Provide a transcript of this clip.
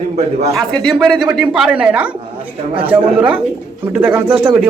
আজকে ডিম পেরে দিব, ডিম পারে নাই না। আচ্ছা বন্ধুরা, আমি একটু দেখানোর চেষ্টা করি।